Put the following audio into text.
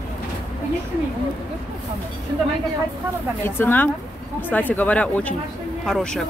И цена, кстати говоря, очень хорошая.